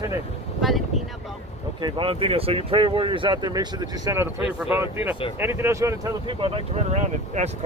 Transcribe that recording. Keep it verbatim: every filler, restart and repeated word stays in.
Your name? Valentina Ball. Okay, Valentina. So you prayer warriors out there, make sure that you send out a prayer for Yes, sir. Valentina. Yes, sir. Anything else you want to tell the people? I'd like to run around and ask.